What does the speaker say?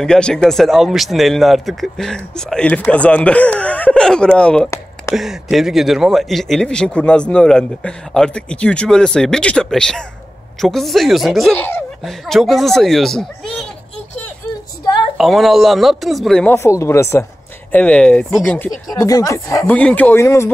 Gerçekten sen almıştın elini artık. Elif kazandı. Bravo. Tebrik ediyorum ama Elif işin kurnazlığını öğrendi. Artık 2-3'ü böyle sayıyor. 1 2 3 4 5. Çok hızlı sayıyorsun kızım. Çok hızlı sayıyorsun. 1, 2, 3, 4. Aman Allah'ım, ne yaptınız burayı? Mahvoldu burası. Evet, bugünkü oyunumuz bu.